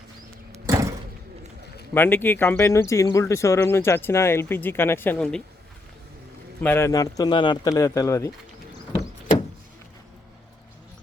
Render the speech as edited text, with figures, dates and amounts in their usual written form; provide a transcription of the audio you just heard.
బండికి కంపెనీ నుంచి, inbuilt showroom నుంచి వచ్చిన ఎల్పిజి కనెక్షన్ ఉంది. మరి అది నడుతుందా నడతలేదా తెలియదు.